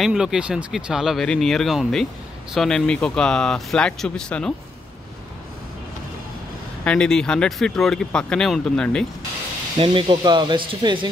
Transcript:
Prime లొకేషన్స్కి చాలా very నియర్గా ఉంది. So నేను మీకు ఒక ఫ్లాట్ చూపిస్తాను. అండ్ ఇది 100 ఫీట్ రోడ్కి పక్కనే ఉంటుందండి. నేను మీకు ఒక వెస్ట్ ఫేసింగ్.